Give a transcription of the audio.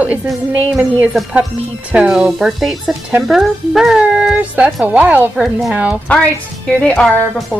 Is his name, and he is a puppito. Birth date September 1st. That's a while from now. All right, here they are before